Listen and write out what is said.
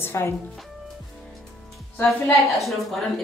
It's fine. So I feel like I should have gotten